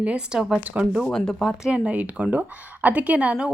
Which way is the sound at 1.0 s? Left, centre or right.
Centre.